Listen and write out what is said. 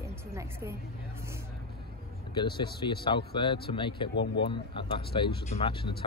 Into the next game. A good assist for yourself there to make it 1-1 at that stage of the match in a